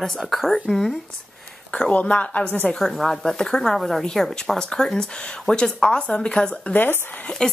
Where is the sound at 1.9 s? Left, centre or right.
Left.